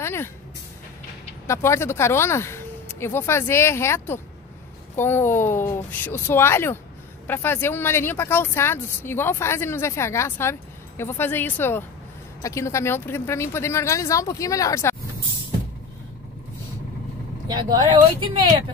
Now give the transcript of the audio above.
Da porta do carona, eu vou fazer reto com o soalho pra fazer um malheirinho pra calçados, igual fazem nos FH, sabe? Eu vou fazer isso aqui no caminhão porque pra mim poder me organizar um pouquinho melhor, sabe? E agora é 8:30,